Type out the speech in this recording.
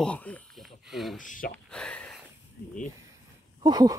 Puussa. Niin. Huhhuh.